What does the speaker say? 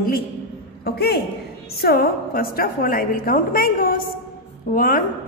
Okay, so first of all I will count mangoes. 1,